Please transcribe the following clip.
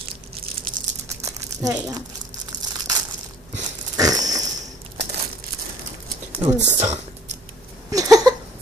There you go. Oh, it's stuck.